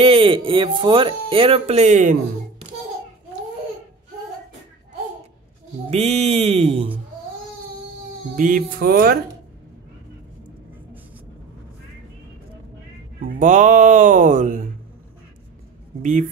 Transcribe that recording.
A for aeroplane. B, B for ball. B.